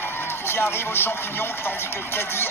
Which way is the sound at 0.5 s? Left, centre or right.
Left.